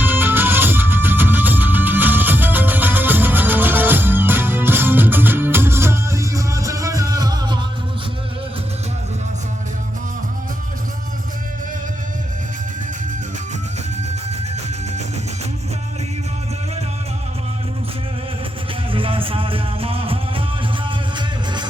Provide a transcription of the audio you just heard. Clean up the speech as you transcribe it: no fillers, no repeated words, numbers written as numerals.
तुतारी वाजवणारा माणूस गाजला साऱ्या महाराष्ट्रात.